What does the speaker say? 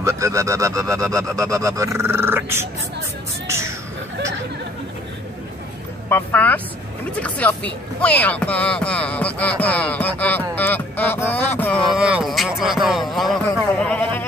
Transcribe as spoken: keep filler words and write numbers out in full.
But first, let me take a selfie.